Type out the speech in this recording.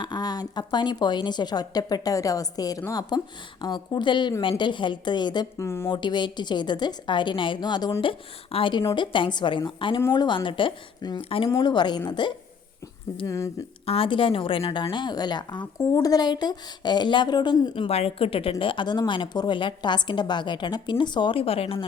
അപ്പാനി പോയതിന് ശേഷം ഒറ്റപ്പെട്ട ഒരു അവസ്ഥയായിരുന്നു. അപ്പം കൂടുതൽ മെന്റൽ ഹെൽത്ത് ചെയ്ത് മോട്ടിവേറ്റ് ചെയ്തത് ആര്യനായിരുന്നു. അതുകൊണ്ട് ആര്യനോട് thanks പറയുന്നു. അനുമോൾ വന്നിട്ട് അനുമോൾ പറയുന്നത് ആദില നൂറേനോടാണ്. അല്ല, കൂടുതലായിട്ട് എല്ലാവരോടും വഴക്കിട്ടിട്ടുണ്ട്. അതൊന്നും മനഃപൂർവ്വമല്ല, ടാസ്കിന്റെ ഭാഗമായിട്ടാണ്. പിന്നെ സോറി പറയണമെന്നുണ്ട്.